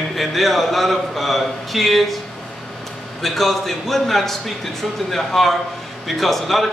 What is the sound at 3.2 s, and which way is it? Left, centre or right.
A man's voice, centre.